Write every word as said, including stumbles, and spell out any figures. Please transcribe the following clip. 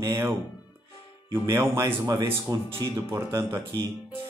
Mel. E o mel mais uma vez contido, portanto, aqui.